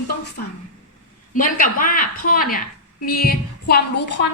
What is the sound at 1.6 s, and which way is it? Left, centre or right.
A woman's voice, left.